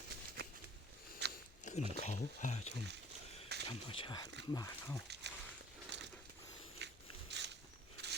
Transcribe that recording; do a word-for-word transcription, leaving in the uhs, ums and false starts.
ขึ้นเขาพาชม ธรรมชาติบ้านเฮา